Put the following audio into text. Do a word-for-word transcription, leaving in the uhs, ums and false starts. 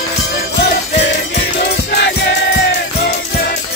Você.